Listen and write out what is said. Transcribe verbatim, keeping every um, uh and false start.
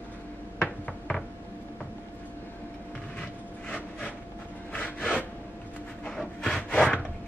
(no speech)